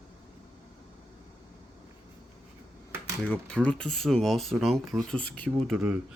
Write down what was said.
이거 블루투스 마우스랑 블루투스 키보드를.